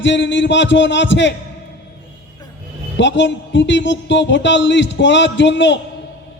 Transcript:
রাজ্যের নির্বাচন আছে, তখন ত্রুটিমুক্ত ভোটার লিস্ট করার জন্য।